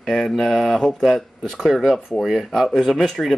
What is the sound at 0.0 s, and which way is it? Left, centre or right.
Speech, centre.